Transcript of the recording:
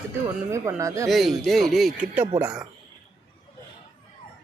ஒன்றுமே பண்ணாது. டேய் டேய் டேய், கிட்ட போடா.